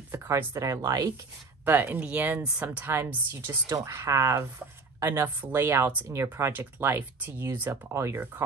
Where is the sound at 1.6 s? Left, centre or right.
Right.